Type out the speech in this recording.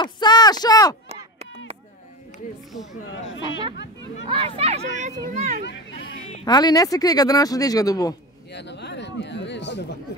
Sašo! Saša? O, Sašo, jaz sem znam. Ali ne se krega, da naš rdeč ga dobo. Ja, navaden je, a veš.